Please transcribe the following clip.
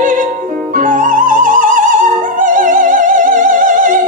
(no speech)